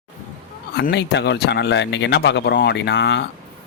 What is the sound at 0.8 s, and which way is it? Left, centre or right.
Speech, left.